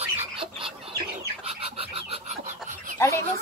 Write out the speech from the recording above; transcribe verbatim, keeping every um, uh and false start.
Ali mo.